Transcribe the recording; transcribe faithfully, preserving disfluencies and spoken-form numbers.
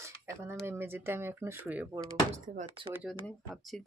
এখন আমি মেঝেতে আমি এখন শুয়ে পড়বো, বুঝতে পারছো? ওই জন্যে ভাবছি।